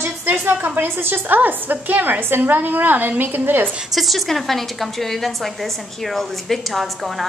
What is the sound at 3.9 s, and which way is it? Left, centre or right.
A woman's voice, centre.